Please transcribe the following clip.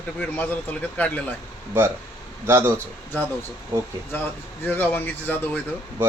Certificate Majalgaon तालुक्यात काढलेलं आहे. बरं, जाधवचं? जाधवचं. ओके. जगावांगीचे जाधव आहेत.